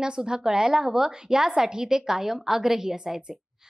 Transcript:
सुद्धा कळायला हवं यासाठी ते कायम आग्रही असायचे.